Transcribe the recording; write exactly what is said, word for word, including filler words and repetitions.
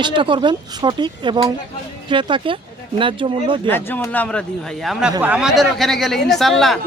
চেষ্টা করবেন সঠিক এবং ক্রেতাকে ন্যায্য মূল্য দেওয়া। ন্যায্য মূল্য আমরা দিই ভাই। আমরা আমাদের ওখানে গেলে ইনশাল্লাহ।